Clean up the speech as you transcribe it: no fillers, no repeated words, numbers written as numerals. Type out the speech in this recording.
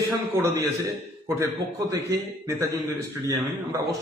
করে দিয়েছে কোর্টের পক্ষ থেকে নেতাজি ইন্ডোর স্টেডিয়ামে। আমরা অবশ্যই।